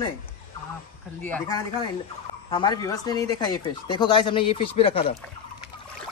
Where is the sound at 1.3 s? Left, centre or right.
Centre.